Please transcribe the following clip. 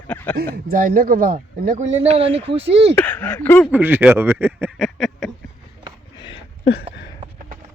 যাই না কবা, এনে কইলে না নানি খুশি, খুব খুশি হবে।